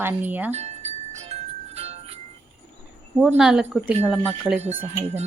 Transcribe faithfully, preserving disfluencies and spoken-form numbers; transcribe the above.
ಪಾನೀಯ. ಮೂರ್ನಾಲ್ಕು ತಿಂಗಳ ಮಕ್ಕಳಿಗೂ ಸಹ ಇದನ್ನು.